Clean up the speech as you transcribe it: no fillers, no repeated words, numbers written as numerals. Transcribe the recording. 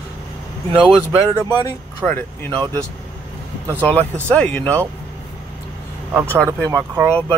You know what's better than money? Credit. You know, just that's all I can say, you know. I'm trying to pay my car off by